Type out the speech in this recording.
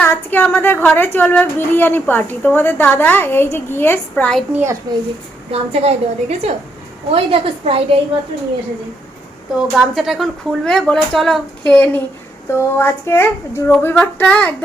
আজকে আমাদের ঘরে চলবে বিরিয়ানি পার্টি। তোমাদের দাদা এই যে গিয়ে স্প্রাইট নিয়ে আসবে, এই যে গামছা গায়ে দেওয়া দেখেছো, ওই দেখো স্প্রাইট এইমাত্র নিয়ে এসেছে। তো গামছাটা এখন খুলবে, বলে চলো খেয়ে নি। তো আজকে রবিবারটা একদম।